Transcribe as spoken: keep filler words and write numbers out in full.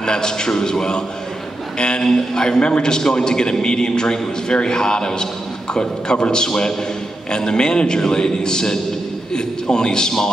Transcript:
And that's true as well. And I remember just going to get a medium drink. It was very hot. I was covered in sweat. And the manager lady said, it's only small.